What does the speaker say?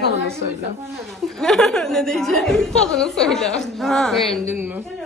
Falını söyle. Ne diyeceğim? Falını söyle. Beğendin mi?